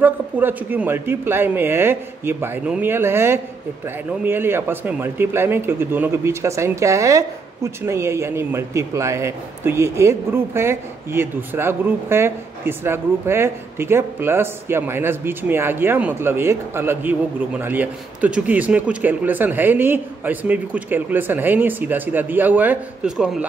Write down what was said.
का पूरा चूंकि मल्टीप्लाई में है, ये बाइनोमियल है, ये ट्राइनोमियल है, आपस में मल्टीप्लाई में, क्योंकि दोनों के बीच का साइन क्या है, कुछ नहीं है, यानी मल्टीप्लाई है। तो ये एक ग्रुप है, ये दूसरा ग्रुप है, तीसरा ग्रुप है, ठीक है, प्लस या माइनस बीच में आ गया, मतलब एक अलग ही वो ग्रुप बना लिया। तो चूंकि इसमें कुछ कैलकुलेशन है नहीं और इसमें भी कुछ कैलकुलेशन है नहीं, सीधा सीधा दिया हुआ है, तो इसको हम।